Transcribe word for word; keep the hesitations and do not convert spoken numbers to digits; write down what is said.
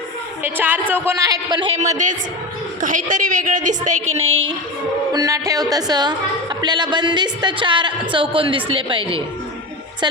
हे चार चौकोन आहेत, पण हे मध्येच काहीतरी वेगळं दिसतंय की नाही? पुन्हा ठेव तसं. आपल्याला बंदिस्त चार चौकोन दिसले पाहिजे. चला.